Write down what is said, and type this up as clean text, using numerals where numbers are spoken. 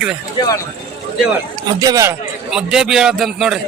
ಮುದ್ದೆ ಬೇಳ, ಮುದ್ದೆ ಬೀಳದಂತ ನೋಡ್ರಿ.